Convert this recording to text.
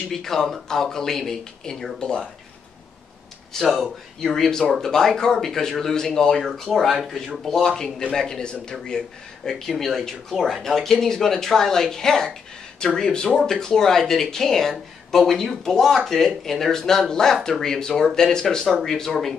You become alkalemic in your blood. So you reabsorb the bicarb because you're losing all your chloride because you're blocking the mechanism to accumulate your chloride. Now the kidney's going to try like heck to reabsorb the chloride that it can, but when you've blocked it and there's none left to reabsorb, then it's going to start reabsorbing